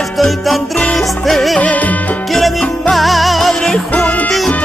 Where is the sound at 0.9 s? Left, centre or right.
Centre.